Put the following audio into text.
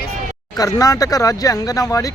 ಕರ್ನಾಟಕ ರಾಜ್ಯ ಅಂಗನವಾಡಿ.